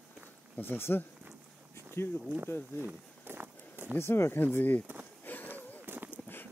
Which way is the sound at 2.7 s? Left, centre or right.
Right.